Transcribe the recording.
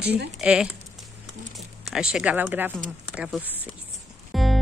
É. Aí chegar lá eu gravo uma pra vocês.